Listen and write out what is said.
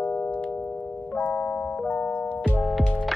(no speech)